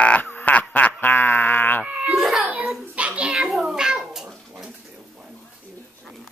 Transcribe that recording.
What are you thinking about? 4, 1, 2, 1, 2, 3.